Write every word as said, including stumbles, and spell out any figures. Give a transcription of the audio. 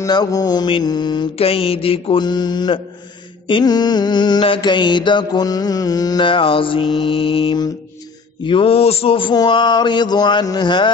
إنه من كيدكن إن كيدكن عظيم. يوسف أعرض عن.